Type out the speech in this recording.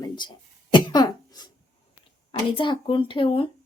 म्हणजे आणि झाकून ठेवून.